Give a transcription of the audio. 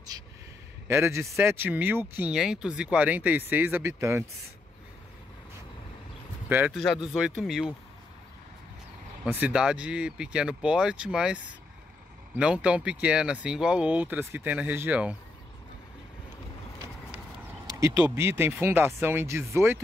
Era de 7.546 habitantes. Perto já dos 8 mil. Uma cidade pequeno porte, mas não tão pequena assim, igual outras que tem na região. Itobi tem fundação em 18